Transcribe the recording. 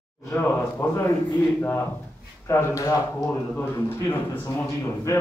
Želeo da vas pozdravim i da kažem da jako volim da dođem u Pirot, jer sam ovdje igrao i